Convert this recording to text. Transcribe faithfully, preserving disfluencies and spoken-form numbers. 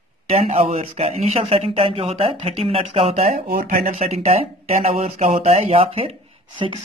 Ten hours का। Initial setting time जो होता है थर्टी मिनट्स का होता है और final setting time ten hours का होता है या फिर सिक्स।